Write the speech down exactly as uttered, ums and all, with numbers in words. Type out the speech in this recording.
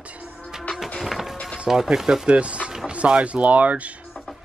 So I picked up this size large.